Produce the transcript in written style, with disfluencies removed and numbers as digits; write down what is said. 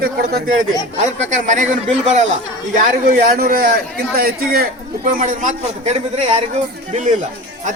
ಕೊಡ್ತಂತ ಹೇಳಿದ್ವಿ. ಅದ್ರ ಪ್ರಕಾರ ಮನೆಗೆ ಬಿಲ್ ಬರಲ್ಲ. ಈಗ ಯಾರಿಗೂ 200ಕ್ಕಿಂತ ಹೆಚ್ಚಿಗೆ ಉಪಯೋಗ ಮಾಡಿದ್ರೆ ಮಾತ್ರ ಬರ್ತದೆ. ಕಡಿಮೆ ಇದ್ರೆ ಯಾರಿಗೂ ಬಿಲ್ ಇಲ್ಲ.